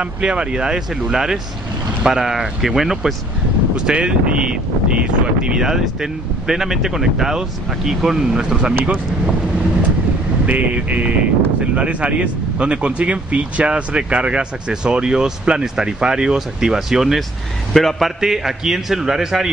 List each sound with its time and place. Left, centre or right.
0.0 s speech: centre
3.7 s speech: centre
5.6 s speech: centre
10.4 s speech: right; by 17.2 s centre
17.7 s a man's voice: centre
18.2 s speech: centre